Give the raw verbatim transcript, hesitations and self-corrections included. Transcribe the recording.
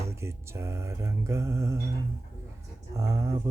자랑가.